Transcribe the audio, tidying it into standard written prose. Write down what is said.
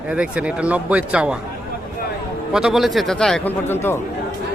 এ দেখছেন, এটা 90 চাওয়া। কত বলেছে চাচা এখন পর্যন্ত?